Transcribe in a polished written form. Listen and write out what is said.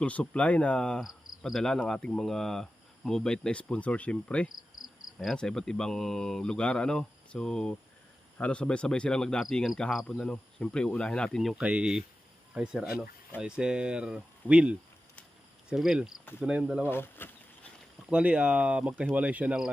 School supply na padala ng ating mga mababait na sponsor syempre. Ayan, sa iba't ibang lugar ano. So halos sabay-sabay silang nagdatingan kahapon ano. Siyempre uunahin natin yung kay Sir ano, kay Sir Will. Sir Will, ito na yung dalawa oh. Actually, magkahiwalay siya ng